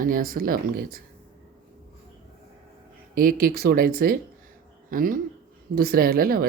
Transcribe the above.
आणि असं लावून घ्यायचं. एक एक सोडायचं आहे आणि दुसऱ्या ह्याला लावायचं.